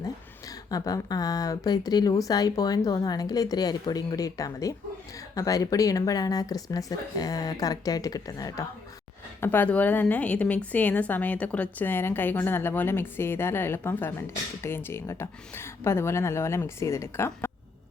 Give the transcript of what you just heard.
അപ്പം ഇപ്പോൾ ഇത്തിരി ലൂസായി പോയെന്ന് തോന്നുവാണെങ്കിൽ ഇത്തിരി അരിപ്പൊടിയും കൂടി ഇട്ടാൽ മതി. അപ്പോൾ അരിപ്പൊടി ഇടുമ്പോഴാണ് ആ ക്രിസ്പ്നെസ് കറക്റ്റായിട്ട് കിട്ടുന്നത് കേട്ടോ. അപ്പോൾ അതുപോലെ തന്നെ ഇത് മിക്സ് ചെയ്യുന്ന സമയത്ത് കുറച്ച് നേരം കൈകൊണ്ട് നല്ലപോലെ മിക്സ് ചെയ്താൽ എളുപ്പം ഫെർമെന്റ് ആയി കിട്ടുകയും ചെയ്യും കേട്ടോ. അപ്പോൾ അതുപോലെ നല്ലപോലെ മിക്സ് ചെയ്തെടുക്കാം.